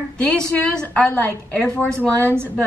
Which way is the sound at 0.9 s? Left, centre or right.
Left.